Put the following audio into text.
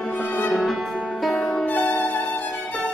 (no speech)